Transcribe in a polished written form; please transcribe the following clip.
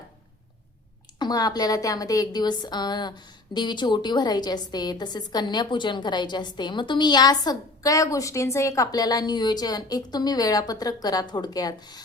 मग आपल्याला त्यामध्ये एक दिवस देवीची ओटी भरायची असते, तसेच कन्यापूजन करायचे असते. मग तुम्ही या सगळ्या गोष्टींचं एक आपल्याला नियोजन, एक तुम्ही वेळापत्रक करा थोडक्यात.